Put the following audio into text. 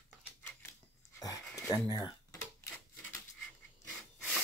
Get in there.